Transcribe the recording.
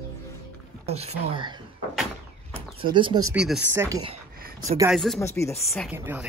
That was far. So this must be the second. So guys, this must be the second building.